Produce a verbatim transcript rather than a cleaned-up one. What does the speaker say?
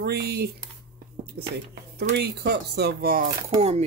Three, let's see, three cups of uh, cornmeal.